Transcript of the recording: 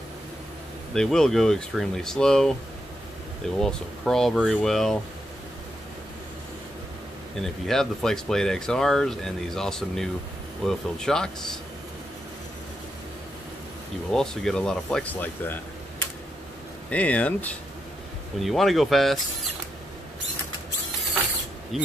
They will go extremely slow. They will also crawl very well. And if you have the Flexblade XRs and these awesome new oil-filled shocks, you will also get a lot of flex like that. And when you want to go fast, you can